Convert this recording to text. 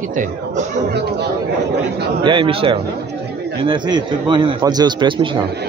Que tem. E aí, Michel? Genesi, tudo bom, Genesi? Pode dizer os preços, Michel?